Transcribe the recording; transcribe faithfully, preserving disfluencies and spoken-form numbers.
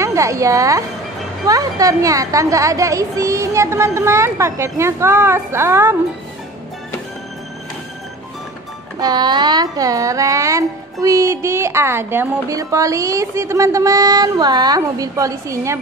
Enggak ya? Wah, ternyata nggak ada isinya teman-teman. Paketnya kosong. Wah, keren. Widih, ada mobil polisi teman-teman. Wah, mobil polisinya.